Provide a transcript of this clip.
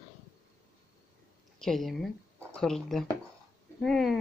Kedimi kırdı.